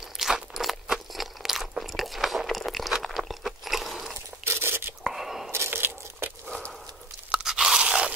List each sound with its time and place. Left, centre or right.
0.2 s crunch: centre
4.5 s whispering: right
5.0 s whispering: centre
5.5 s biting: right
7.2 s crunch: centre